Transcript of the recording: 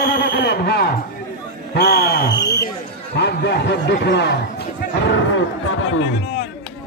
ହଁ ହଁ, ହାଡ୍ଡା ହାଡ୍ଡି ଖେଳ। କାବାଡି।